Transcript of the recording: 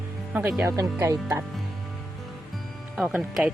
เฮาก็จะเอากรรไกรตัด เอากรรไกร